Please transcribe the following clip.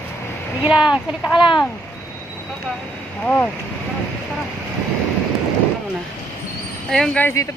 Sige lang, salita ka lang. Bye-bye. Oo. Tara, tara. Muna. Ayun guys, dito.